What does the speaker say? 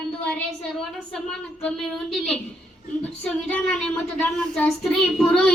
द्वारे सर्वांना समान हक्क मिळवून दिले. संविधानाने मतदानाचा स्त्री, पुरुष.